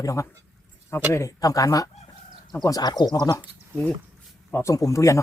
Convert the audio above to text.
พี่น้องครับ เราก็เลยได้ทำการมา ทำความสะอาดโคกเนาะครับเนาะหรือ รอบทรงปุ่มทุเรียนเนาะ